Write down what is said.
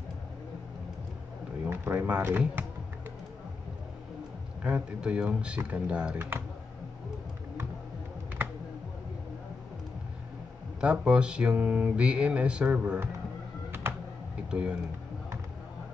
Ito yung primary. At ito yung secondary. Tapos, yung DNS server, ito yun.